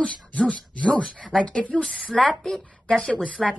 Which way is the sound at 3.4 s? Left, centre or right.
Centre.